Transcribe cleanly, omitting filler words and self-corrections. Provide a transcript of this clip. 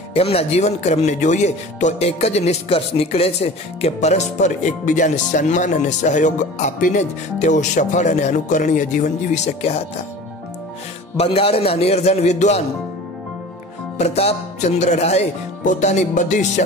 એમના જીવનક્રમને જોઈએ તો એક જ નિષ્કર્ષ નીકળે છે કે પરસ્પર એકબીજાને સન્માન અને સહયોગ આપીને જ તેઓ સફળ અને અનુકરણીય જીવન જીવી શક્યા હતા. બંગાળના નિર્ધન વિદ્વાન પ્રતાપચંદ્ર રાયે પોતાની બધી